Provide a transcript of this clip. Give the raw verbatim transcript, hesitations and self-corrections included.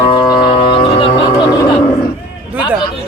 দুই দাঁত।